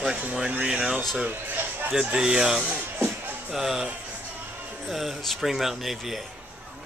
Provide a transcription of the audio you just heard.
Collection Winery, and I also did the Spring Mountain AVA.